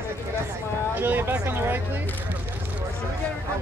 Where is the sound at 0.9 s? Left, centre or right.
Right.